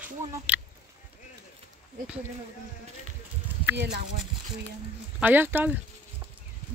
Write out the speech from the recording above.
Uno. Échale. Y el agua es tuya. Allá está.